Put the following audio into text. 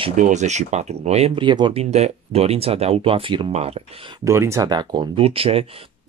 Și 24 noiembrie vorbim de dorința de autoafirmare, dorința de a conduce.